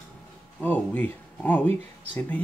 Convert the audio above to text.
Oh oui, oh oui, c'est bien.